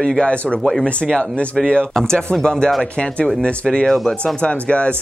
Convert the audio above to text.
You guys sort of what you're missing out in this video. I'm definitely bummed out I can't do it in this video, but sometimes, guys,